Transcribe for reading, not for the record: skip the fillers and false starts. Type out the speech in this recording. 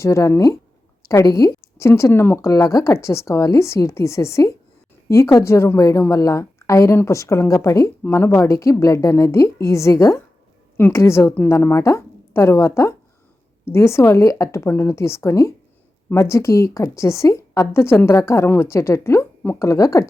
ఖర్జూరాన్ని కడిగి చిన్న చిన్న ముక్కల్లాగా కట్ చేసుకోవాలి, సీడ్ తీసేసి. ఈ ఖర్జూరం వేయడం వల్ల ఐరన్ పుష్కలంగా పడి మన బాడీకి బ్లడ్ అనేది ఈజీగా ఇంక్రీజ్ అవుతుందన్నమాట. తరువాత దేశవాళీ అరటిపండును తీసుకొని మజ్జికి కట్ చేసి అర్ధ చంద్రాకారం వచ్చేటట్లు ముక్కలుగా కట్.